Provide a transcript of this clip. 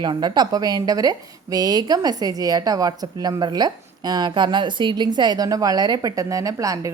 ഉണ്ട് കേട്ടോ. അപ്പോൾ വേണ്ടവർ വേഗം മെസ്സേജ് ചെയ്യാം കേട്ടോ വാട്സപ്പ് നമ്പറിൽ. കാരണം സീഡ്ലിങ്സ് ആയതുകൊണ്ട് വളരെ പെട്ടെന്ന് തന്നെ പ്ലാന്റുകൾ.